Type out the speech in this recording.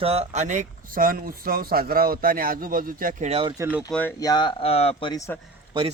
अनेक सण उत्सव साजरा होता आणि आजूबाजूच्या खेड्यावरचे लोक या परिसर.